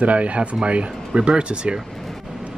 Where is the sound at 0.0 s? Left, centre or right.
Right.